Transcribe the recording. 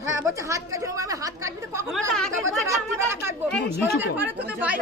হ্যাঁ, বলছে হাত কাটবো, আমি হাত কাটবি তো কখন কাটবি? তো বলছে রাত্রিবেলা কাটবো, সন্ধ্যের পরে তোদের বাইরে।